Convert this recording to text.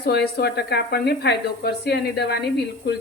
100% આપણને ફાયદો કરશે અને દવાની બિલકુલ.